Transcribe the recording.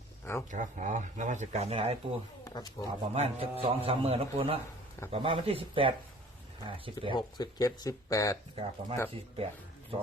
เอา ครับเอานมัสการหลายปู ครับผม เอาประมาณจัก2-3มื้อเนาะปูเนาะประมาณวันที่18 18 16 17 18 ครับประมาณ ครับ 18